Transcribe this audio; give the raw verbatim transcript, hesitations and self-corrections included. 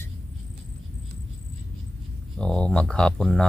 So maghapon na.